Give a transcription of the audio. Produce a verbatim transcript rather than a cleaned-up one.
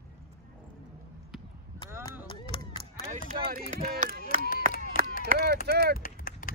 Nice shot, Ethan. Turn, turn.